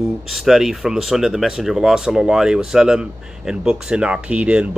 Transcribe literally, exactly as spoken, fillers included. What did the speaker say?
Study from the Sunnah of the Messenger of Allah sallallahu alaihi wasallam, and books in Aqidah and